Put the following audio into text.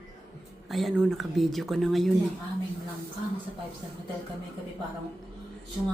Ayan o, naka-video ko na ngayon eh. Ang aming langka, nasa 5-star hotel kami parang.